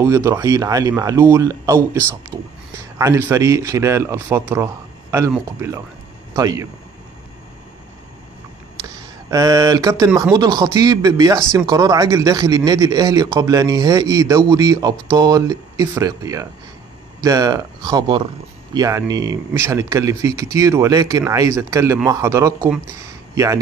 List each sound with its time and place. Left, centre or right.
0.0 s speech: centre
2.3 s a sound: centre
3.0 s speech: centre
9.3 s speech: centre